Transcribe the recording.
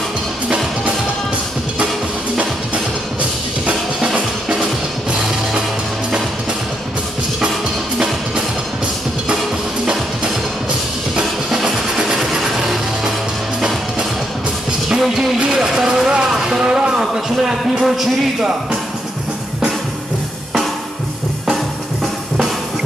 Е-е-е, второй раунд, начинает бибой Чирита.